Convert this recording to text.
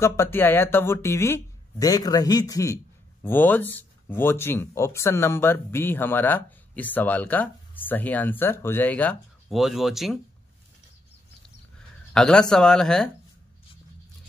पति आया तब वो टीवी देख रही थी, was watching. Option number B हमारा इस सवाल का सही आंसर हो जाएगा, वॉज वॉचिंग। अगला सवाल है,